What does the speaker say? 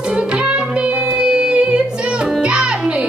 To guide me, to guide me.